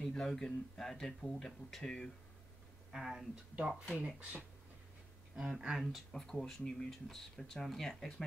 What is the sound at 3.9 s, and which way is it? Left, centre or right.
Speech, right.